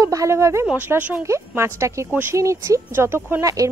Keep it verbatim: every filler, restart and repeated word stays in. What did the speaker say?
খুব ভালোভাবে মশলার সঙ্গে মাছটাকে কষিয়ে নিচ্ছি যতক্ষণ না এর।